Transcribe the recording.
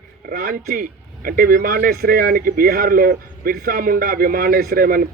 రాంచీ అంటే విమానాశ్రయానికి బీహార్లో బిర్సా ముండా విమానాశ్రయం అని.